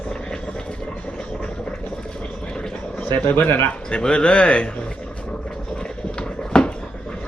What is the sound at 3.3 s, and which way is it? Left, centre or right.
Speech, left.